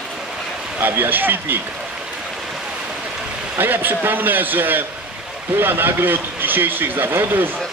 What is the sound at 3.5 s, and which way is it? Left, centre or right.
A man's voice, right.